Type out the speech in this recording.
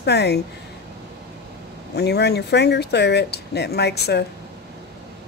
Spoon. When you run your finger through it, it makes a